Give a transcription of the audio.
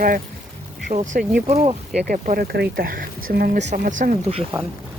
Що це Дніпро, яке перекрите цими мисами, це не дуже гарно.